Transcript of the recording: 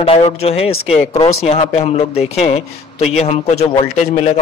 Diode जो है इसके अक्रॉस यहाँ पे हम लोग देखें तो ये हमको जो वोल्टेज मिलेगा।